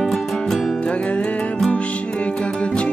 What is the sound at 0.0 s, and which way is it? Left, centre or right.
Music, centre.